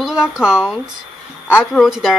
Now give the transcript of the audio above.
Google account at Rotidara.